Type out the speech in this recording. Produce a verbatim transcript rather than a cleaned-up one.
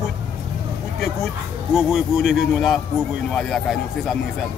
Kout ke kout, pou yo voye, pou yo leve nou la, pou yo voye nou ale lakay nou. Se sa mwen sa.